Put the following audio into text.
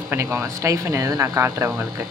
பண்ணிக்கோங்க. ஸ்டைஃபன் எது நான் காட்டுறேன் உங்களுக்கு.